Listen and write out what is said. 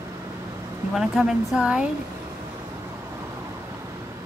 You want to come inside?